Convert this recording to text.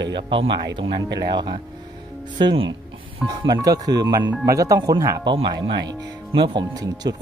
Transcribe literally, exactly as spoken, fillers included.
ยกับเป้าหมายตรงนั้นไปแล้วฮะ ซึ่ง มันก็คือมันมันก็ต้องค้นหาเป้าหมายใหม่ เมื่อผมถึงจุด